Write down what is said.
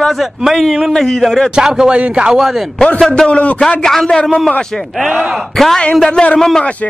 Mayniinna hiidan reed. Shacabka waa idinka cawaadeen. Horta dawladu kaa gacan dheer ma maqasheen, kaa indha dheer ma maqasheen.